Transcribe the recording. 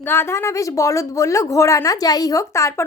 গাধা না বেশ বলদ বললো, ঘোড়া না, যাই হোক। তারপর।